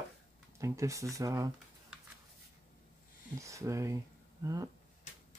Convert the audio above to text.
I think this is, let's see.